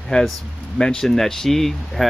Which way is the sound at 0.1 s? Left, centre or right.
Centre.